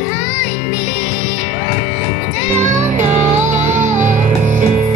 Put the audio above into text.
Behind me, but they all know.